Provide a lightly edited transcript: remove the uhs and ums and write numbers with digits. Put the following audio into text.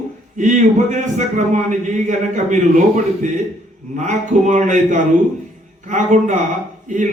ఈ ఉపదేశ క్రమానికి గనక మీరు లోబడితే నా కుమారుడైతారు. కాకుండా ఈ